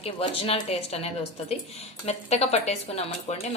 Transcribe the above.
Original taste అనేది వస్తుంది. మెత్తగా పట్టేసుకున్నాం అనుకోండి.